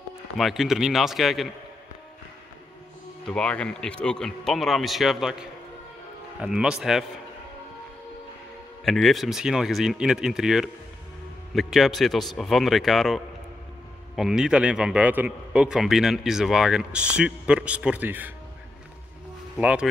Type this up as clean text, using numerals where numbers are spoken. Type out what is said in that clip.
Maar je kunt er niet naast kijken. De wagen heeft ook een panoramisch schuifdak. Een must-have. En u heeft ze misschien al gezien in het interieur. De kuipzetels van Recaro. Want niet alleen van buiten, ook van binnen is de wagen super sportief. Laten we